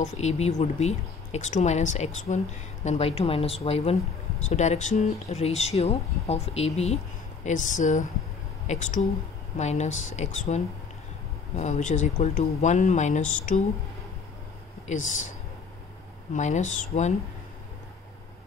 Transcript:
Of AB would be x2 minus x1, then y2 minus y1. So direction ratio of AB is x2 minus x1, which is equal to 1 minus 2 is minus 1.